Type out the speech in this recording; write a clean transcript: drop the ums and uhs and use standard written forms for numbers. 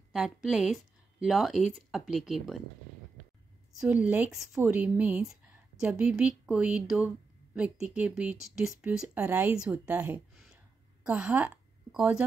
That place law is applicable. So lex fori means जब भी कोई दो व्यक्ति के बीच डिस्प्यूट अराइज होता है, कहाँ कॉज।